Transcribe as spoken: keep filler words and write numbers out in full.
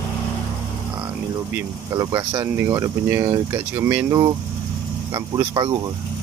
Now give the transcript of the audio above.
Ha, ni low beam. Kalau perasan tengok dia punya dekat cermin tu, lampu dia separuh.